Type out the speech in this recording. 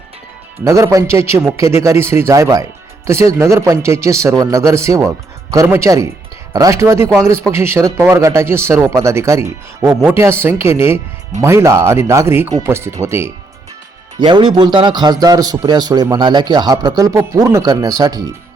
नगरपंचायतचे मुख्याधिकारी श्री जायभाय तसेच नगरपंचायतचे सर्व नगरसेवक, कर्मचारी, राष्ट्रवादी काँग्रेस पक्ष शरद पवार गटाचे सर्व पदाधिकारी व मोठ्या संख्येने महिला आणि नागरिक उपस्थित होते. यावेळी बोलताना खासदार सुप्रिया सुळे म्हणाल्या की हा प्रकल्प पूर्ण करण्यासाठी.